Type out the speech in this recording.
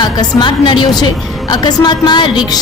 અકસ્માત નડ્યો છે. અકસ્માતમાં રિક્ષા